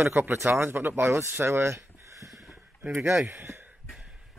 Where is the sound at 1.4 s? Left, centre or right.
Right.